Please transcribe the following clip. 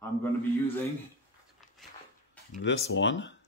I'm going to be using this one.